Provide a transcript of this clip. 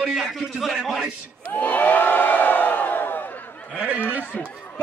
E aqui o tesouro é nós. É isso.